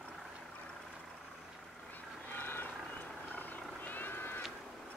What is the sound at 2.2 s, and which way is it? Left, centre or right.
Vehicle, left.